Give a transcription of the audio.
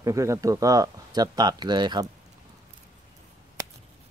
เป็นเพื่อนกันตัวก็จะตัดเลยครับ